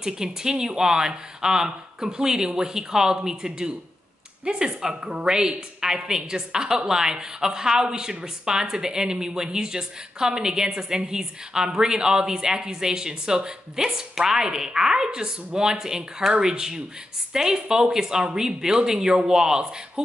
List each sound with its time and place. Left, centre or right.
0.0 s speech: centre